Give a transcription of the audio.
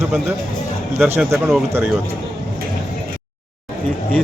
ಬಂದು ಇಲ್ಲಿ ದರ್ಶನ ತಗೊಂಡು ಹೋಗ್ತಾರೆ ಇವತ್ತು. ಈ